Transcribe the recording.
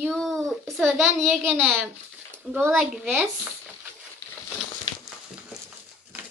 So then you're gonna go like this.